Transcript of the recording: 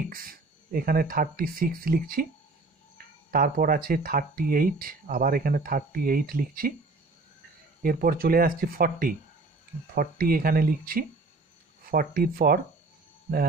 এখানে 36 লিখছি। তারপর আছে 38, আবার এখানে 38 লিখছি। এরপর চলে আসছি 40, 40 এখানে লিখছি। 40-র পর।